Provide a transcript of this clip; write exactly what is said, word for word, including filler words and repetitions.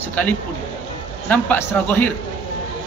Sekalipun nampak secara zahir.